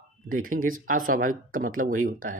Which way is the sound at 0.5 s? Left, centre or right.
Right.